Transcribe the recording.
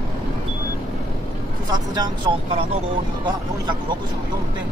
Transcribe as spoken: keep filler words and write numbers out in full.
草津ジャンクションからの合流がよんひゃくろくじゅうよんてん。